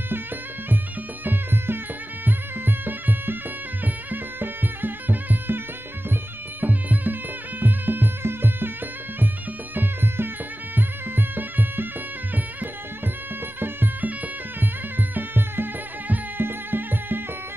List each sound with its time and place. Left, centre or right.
1.2 s music: right
6.6 s music: right
9.8 s music: right
13.6 s music: right